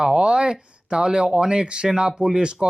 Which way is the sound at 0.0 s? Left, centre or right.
Right.